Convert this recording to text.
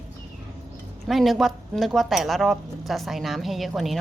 ไม่นึกว่าแต่ละรอบจะใส่น้ำให้เยอะกว่านี้